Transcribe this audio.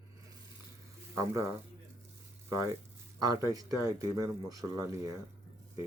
আমরা প্রায় 28টা আইটেমের মশলা নিয়ে।